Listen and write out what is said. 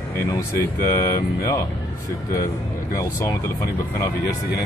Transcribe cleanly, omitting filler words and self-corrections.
En ons het ja, ek het al saam met hulle van die begin af die eerste.